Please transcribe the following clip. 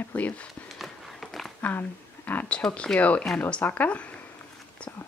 I believe, at Tokyo and Osaka. So.